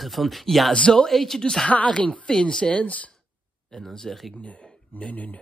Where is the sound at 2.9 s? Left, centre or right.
Left.